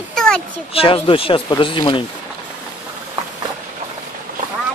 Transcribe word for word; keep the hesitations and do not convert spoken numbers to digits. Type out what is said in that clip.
Сейчас, дочь, сейчас, подожди маленько.